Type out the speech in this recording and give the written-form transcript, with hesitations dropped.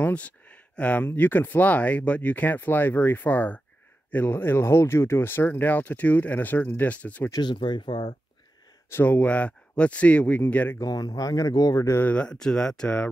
You can fly, but you can't fly very far. It'll hold you to a certain altitude and a certain distance, which isn't very far. So let's see if we can get it going. I'm going to go over to that.